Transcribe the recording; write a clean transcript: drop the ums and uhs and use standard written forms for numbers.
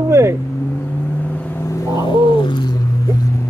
Velho.